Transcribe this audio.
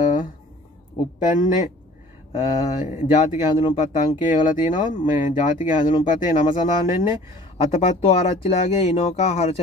උප්පැන්නේ ජාතික හැඳුනුම්පත් අංකය එවලා තියෙනවා. මේ ජාතික හැඳුනුම්පතේ නම සඳහන් වෙන්නේ අතපත්තු ආරච්චිලාගේ ඉනෝකා හර්ෂ.